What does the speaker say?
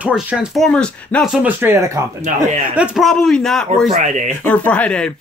Towards Transformers, not so much Straight Outta Compton. No. Yeah. That's probably not or Friday. Or Friday.